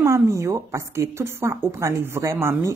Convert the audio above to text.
Mi yo, paske toutfwa ou pran li vrèman mi.